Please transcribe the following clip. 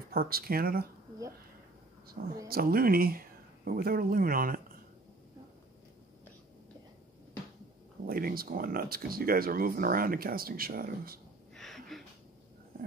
Parks Canada. Yep. So it's a loonie, but without a loon on it. The lighting's going nuts because you guys are moving around and casting shadows.